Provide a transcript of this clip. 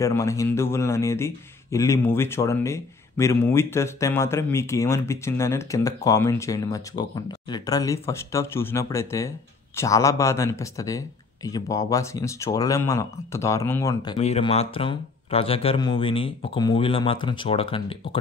మన హిందువులను అనేది వెళ్ళి మూవీ చూడండి. మీరు మూవీ చూస్తే మాత్రం మీకు ఏమనిపించింది అనేది కింద కామెంట్ చేయండి మర్చిపోకుండా. Literally first half చూసినప్పుడైతే చాలా బాధ అనిపిస్తుంది. అయ్యో బాబా, సీన్స్ చూడలేం మనం, అంత దారుణంగా ఉంటాయి. మీరు మాత్రం రజాకార్ మూవీని ఒక మూవీలో మాత్రం చూడకండి, ఒక